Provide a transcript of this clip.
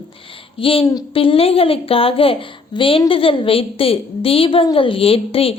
என் பிள்ளைகளுக்காக வேண்டுதல் வைத்து தீபங்கள் ஏற்றி.